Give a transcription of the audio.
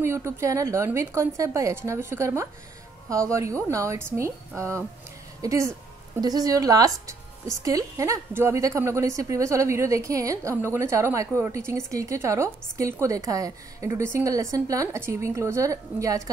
YouTube channel Learn with Concept by Archana Vishwakarma. How are you? Now it's me. This is your last skill, है ना, जो अभी तक हम लोगों ने इससे प्रीवियस वाला वीडियो देखे हैं, तो हम लोगों ने चारों micro teaching skill के चारों स्किल को देखा है। Introducing a lesson plan, achieving closure, ये आज का।